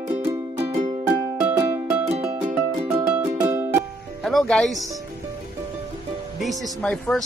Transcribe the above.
Hello guys, this is my first